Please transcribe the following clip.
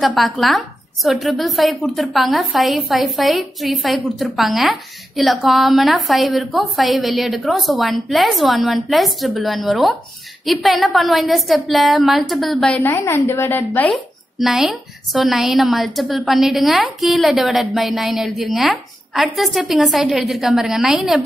பார்க்கலாம். ஸோ 555 கொடுத்துருப்பாங்க, 555 35 கொடுத்துருப்பாங்க. இதில் காமனாக 5 இருக்கும், 5 வெளியே எடுக்கிறோம். So 1 plus 1 1 plus 111 வரும். இப்போ என்ன பண்ணுவோம் இந்த ஸ்டெப்ல? Multiple by 9 and divided by 9. So 9 multiple பண்ணிடுங்க, கீழே டிவைடட் பை 9 எழுதிருங்க. அடுத்த ஸ்டெப் இங்க சைடு எழுதிருக்கேன் பாருங்க. 9 எப்படி